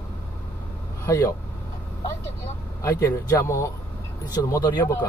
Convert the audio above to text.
はいよ。開いてるよ。開いてる。じゃあもう、ちょっと戻るよ、僕は。